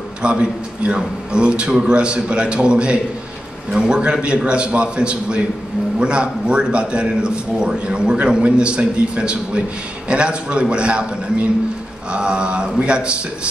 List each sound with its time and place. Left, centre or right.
0.2 s a man's voice: right